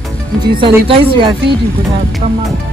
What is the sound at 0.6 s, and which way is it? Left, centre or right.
Speech, centre.